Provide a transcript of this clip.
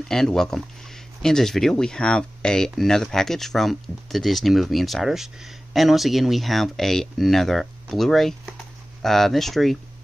And welcome. In this video, we have another package from the Disney Movie Insiders, and once again, we have another Blu-ray mystery.